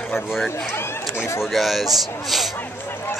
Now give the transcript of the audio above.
Hard work, 24 guys.